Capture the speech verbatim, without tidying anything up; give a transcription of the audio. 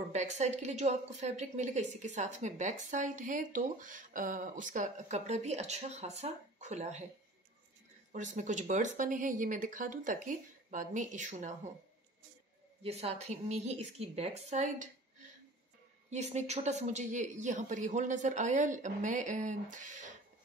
और back side के लिए जो आपको फैब्रिक मिलेगा, इसी के साथ में बैक साइड है, तो आ, उसका कपड़ा भी अच्छा खासा खुला है। और इसमें कुछ बर्ड्स बने हैं, ये मैं दिखा दूं ताकि बाद में इशू ना हो। ये साथ ही में ही इसकी बैक साइड, ये इसमें एक छोटा सा मुझे ये यहाँ पर ये होल नजर आया। मैं।